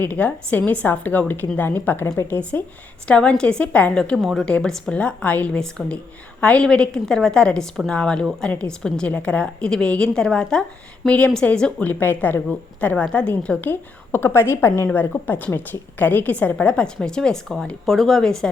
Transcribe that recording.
నీట్గా సెమీ సాఫ్ట్గా ఉడికిన దాన్ని పక్కన పెట్టేసి స్టవ్ ఆన్ చేసి ప్యాన్లోకి 3 టేబుల్ స్పూన్ల ఆయిల్ వేసుకోండి. ఆయిల్ వేడెక్కిన తర్వాత అర టీ స్పూన్ ఆవాలు, అర టీ స్పూన్ జీలకర్ర. ఇది వేగిన తర్వాత మీడియం సైజు ఉల్లిపాయ తరుగు, తర్వాత దీంట్లోకి ఒక 10-12 వరకు పచ్చిమిర్చి, కర్రీకి సరిపడా పచ్చిమిర్చి వేసుకోవాలి. పొడుగా వేసారు.